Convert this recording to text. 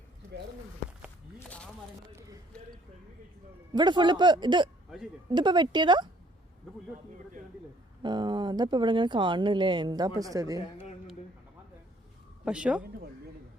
ഇവിടെ ഫുള്ള് ഇപ്പൊ ഇതിപ്പോ വെട്ടിയതാ. ആ, അതപ്പോ ഇവിടെ ഇങ്ങനെ കാണുന്നില്ലേ? എന്താ ഇപ്പൊ സ്ഥിതി? പശു.